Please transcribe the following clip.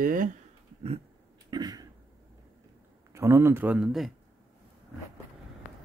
전원은 들어왔는데.